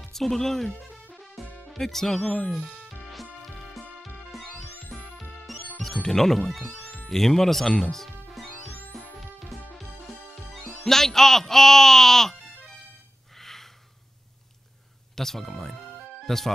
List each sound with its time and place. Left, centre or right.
0.0 s speech: centre
1.2 s music: centre
1.7 s speech: centre
2.2 s speech: left
2.5 s music: centre
4.9 s music: centre
6.0 s speech: centre
8.4 s music: centre
10.9 s speech: centre
13.4 s gasp: centre
15.1 s music: centre